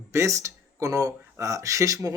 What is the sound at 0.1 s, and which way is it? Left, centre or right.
Speech, right.